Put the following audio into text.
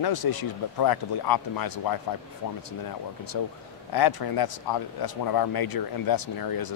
Issues, but proactively optimize the Wi-Fi performance in the network. And so Adtran, that's one of our major investment areas.